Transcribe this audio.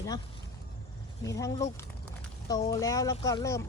เนาะ มีทั้งลูก โตแล้วแล้วก็เริ่ม